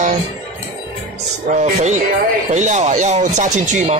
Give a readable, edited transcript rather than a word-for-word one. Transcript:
肥料啊，要加进去吗？